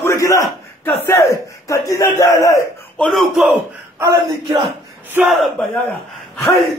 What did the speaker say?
Burukina ka se ka diinɛ dayɛlɛ, olu ko Ala ni kira suala bayaya hayi.